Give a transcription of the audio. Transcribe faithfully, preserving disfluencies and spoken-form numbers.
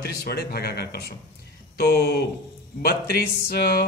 બત્રીસ વડે ભાગાકાર કરશો તો બત્રીસ.